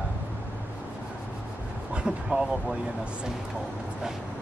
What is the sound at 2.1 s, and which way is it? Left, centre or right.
Speech, centre.